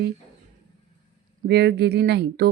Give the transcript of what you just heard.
वेळ गेली नाही. तो.